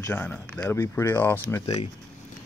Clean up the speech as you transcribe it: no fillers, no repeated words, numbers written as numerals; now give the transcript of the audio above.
That'll be pretty awesome if they